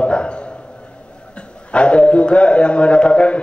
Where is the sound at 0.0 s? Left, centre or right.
Left.